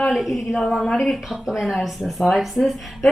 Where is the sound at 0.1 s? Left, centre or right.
Centre.